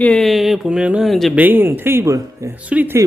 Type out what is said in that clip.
이게 보면은 이제 메인 테이블, 수리 테이블.